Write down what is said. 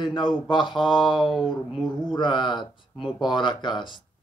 نوبهار مرورت مبارک است.